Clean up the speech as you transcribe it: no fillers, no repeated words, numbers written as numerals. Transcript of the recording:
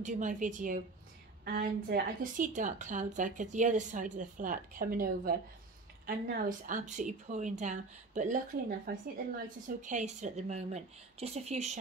Do my video, and I could see dark clouds like at the other side of the flat coming over, and now it's absolutely pouring down. But luckily enough, I think the light is okay still at the moment, just a few.